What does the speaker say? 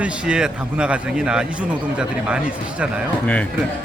시에 다문화 가정이나 이주 노동자들이 많이 있으시잖아요. 네. 그런.